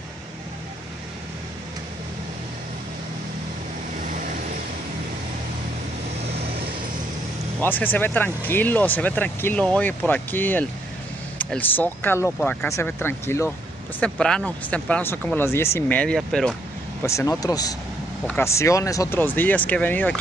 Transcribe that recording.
Más que se ve tranquilo hoy por aquí el Zócalo, por acá se ve tranquilo. Es temprano, son como las 10:30, pero pues en otras ocasiones, otros días que he venido aquí.